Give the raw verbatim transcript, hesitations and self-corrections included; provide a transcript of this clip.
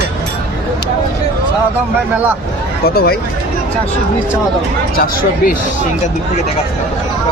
চাওয়া দাম ভাই মেলা। কত ভাই? চারশো বিশ চাওয়া দাম। চারশো বিশ। সিংটার দিক থেকে দেখাচ্ছি।